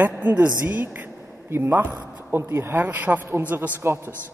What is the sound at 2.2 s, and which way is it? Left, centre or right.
Speech, right.